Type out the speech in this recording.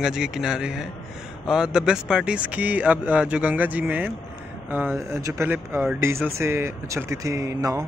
गंगा जी के किनारे है। The best part is कि अब जो गंगा जी में जो पहले डीजल से चलती थी नाव।